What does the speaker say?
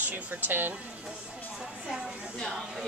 Shoe for 10.